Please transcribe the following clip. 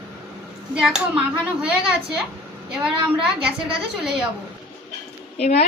দেখো মাখানো হয়ে গেছে। এবার আমরা গ্যাসের কাছে চলে যাব। এবার।